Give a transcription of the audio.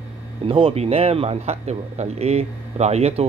ان هو بينام عن حق الايه؟ رعيته.